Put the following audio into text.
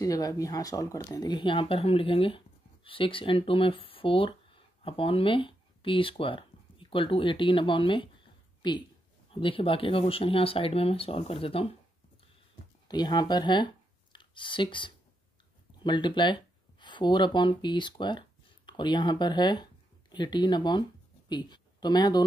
जगह अभी यहाँ सॉल्व करते हैं। देखिए यहाँ पर हम लिखेंगे 6 इंटू में 4 अपॉन में p square equal to 18 upon में पी। अब देखिए बाकी का क्वेश्चन यहाँ साइड में मैं सॉल्व कर देता हूँ। तो यहाँ पर है 6 multiply 4 upon P square और यहाँ पर है 18 अपॉन पी। तो मैं यहाँ दोनों।